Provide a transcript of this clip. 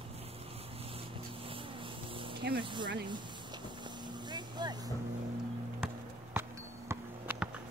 Camera's running. Look.